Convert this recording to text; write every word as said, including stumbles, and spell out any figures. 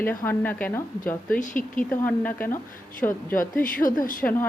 হন না কেন, যতই শিক্ষিত হন না কেন, যতই সুদর্শন হন।